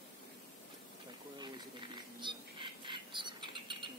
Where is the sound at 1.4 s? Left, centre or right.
Centre.